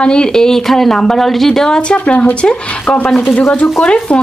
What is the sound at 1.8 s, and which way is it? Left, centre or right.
Speech, left.